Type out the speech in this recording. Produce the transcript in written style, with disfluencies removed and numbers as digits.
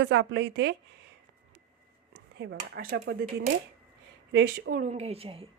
आपलं इथे हे बघा अशा पद्धतीने रेष ओढून घ्यायची आहे.